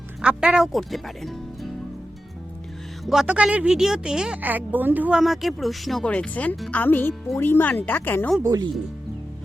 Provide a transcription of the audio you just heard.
আপনারাও করতে পারেন। গতকালের ভিডিওতে এক বন্ধু আমাকে প্রশ্ন করেছেন আমি পরিমাণটা কেন বলিনি।